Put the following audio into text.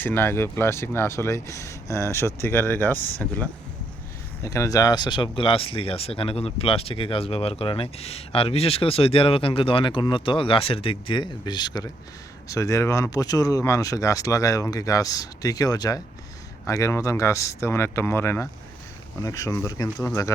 না, এগুলো প্লাস্টিক না, আসলেই সত্যিকারের গাছ এগুলা। এখানে যা আছে সবগুলো আসলি গাছ, এখানে কোনো প্লাস্টিকের গাছ ব্যবহার করা নেই। আর বিশেষ করে সৌদি আরব এখন কিন্তু অনেক উন্নত গাছের দিক দিয়ে। বিশেষ করে সৌদি আরবে এখন প্রচুর মানুষের গাছ লাগায় এবং কি গাছ টিকেও যায়, আগের মতন গাছ তেমন একটা মরে না। অনেক সুন্দর কিন্তু দেখা।